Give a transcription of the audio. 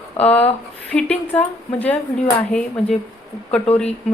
फिटिंगचा म्हणजे व्हिडिओ आहे, म्हणजे कटोरी.